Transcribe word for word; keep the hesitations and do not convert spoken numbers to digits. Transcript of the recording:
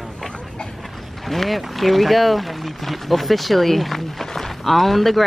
Yep, here we go. Officially on the ground.